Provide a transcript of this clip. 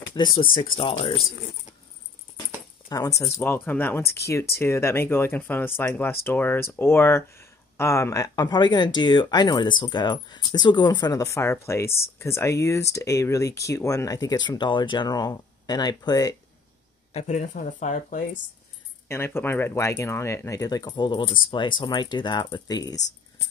This was $6. That one says welcome. That one's cute too. That may go like in front of the sliding glass doors, or I'm probably going to do, I know where this will go. This will go in front of the fireplace because I used a really cute one. I think it's from Dollar General, and I put it in front of the fireplace, and I put my red wagon on it, and I did like a whole little display. So I might do that with these.